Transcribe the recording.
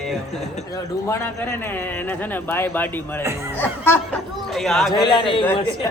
જો ડુંબાણા કરે ને એને છે ને બાય બાડી મળે એવું. એ આ કરે જયલાને એ મળશે.